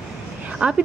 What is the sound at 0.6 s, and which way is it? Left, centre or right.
Speech, right.